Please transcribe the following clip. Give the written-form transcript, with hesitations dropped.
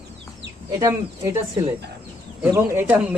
এটা ছেলে এবং এটা।